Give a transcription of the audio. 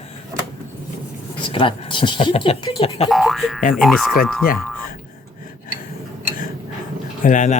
Scratch. Yan, in-scratch niya. Wala na.